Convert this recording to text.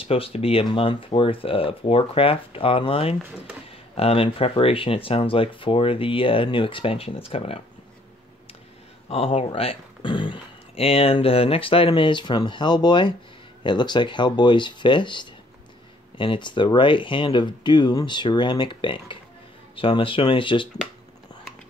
Supposed to be a month worth of Warcraft online in preparation, it sounds like, for the new expansion that's coming out. All right. And next item is from Hellboy. It looks like Hellboy's Fist, and it's the Right Hand of Doom Ceramic Bank. So I'm assuming it's just